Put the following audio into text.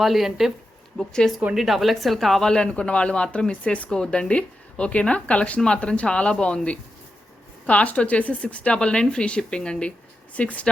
కావాలి అంటే బుక్ చేసుకోండి. XXL కావాలి అనుకున్న వాళ్ళు మాత్రం మిస్ చేసుకోవద్దండి, ఓకేనా? కలెక్షన్ మాత్రం చాలా బాగుంది. కాస్ట్ వచ్చేసి 699, ఫ్రీ షిప్పింగ్ అండి. 6.